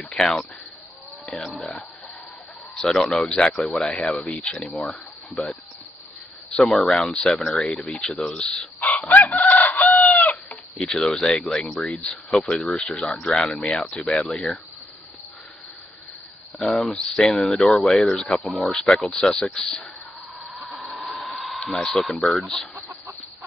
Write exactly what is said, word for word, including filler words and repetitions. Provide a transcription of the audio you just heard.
Count, and uh, so I don't know exactly what I have of each anymore, but somewhere around seven or eight of each of those um, each of those egg-laying breeds. Hopefully the roosters aren't drowning me out too badly here. Um, standing in the doorway, there's a couple more speckled Sussex. Nice looking birds.